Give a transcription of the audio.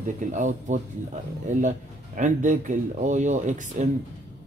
عندك ال output، عندك ال AUXN.